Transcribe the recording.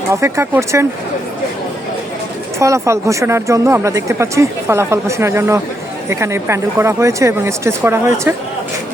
অপেক্ষা করছেন ফলাফল ঘোষণার জন্য। আমরা দেখতে পাচ্ছি ফলাফল ঘোষণার জন্য এখানে প্যান্ডেল করা হয়েছে এবং স্টেজ করা হয়েছে।